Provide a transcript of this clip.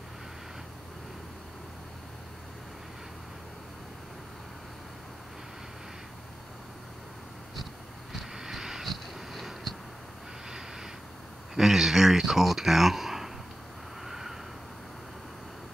It is very cold now.